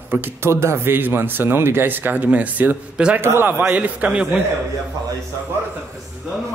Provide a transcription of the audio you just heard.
Porque toda vez, mano, se eu não ligar esse carro de manhã cedo, apesar que eu vou lavar ele, fica meio ruim. É, eu ia falar isso agora, tá precisando.